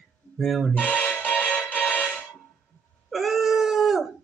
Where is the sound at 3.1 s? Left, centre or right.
Centre.